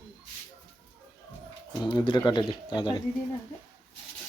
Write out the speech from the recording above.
দুটো কাটে দি তাড়াতাড়ি।